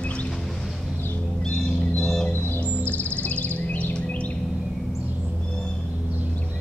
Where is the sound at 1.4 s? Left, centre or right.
Centre.